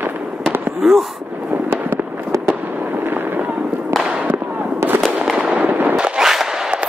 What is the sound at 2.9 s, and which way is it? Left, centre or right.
Fireworks, right.